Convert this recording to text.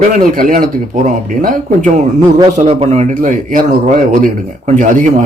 உறவினர் கல்யாணத்துக்கு போகிறோம் அப்படின்னா கொஞ்சம் 100 ரூபா செலவு பண்ண வேண்டியதில் 200 ரூபாயை ஒதுக்கிடுங்க, கொஞ்சம் அதிகமாக.